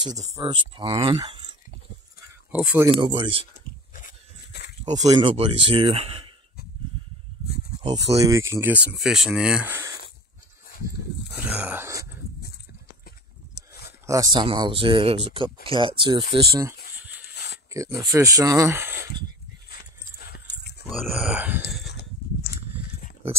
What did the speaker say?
To the first pond. Hopefully nobody's here. Hopefully we can get some fishing in. But last time I was here, there was a couple cats here fishing, getting their fish on. But looks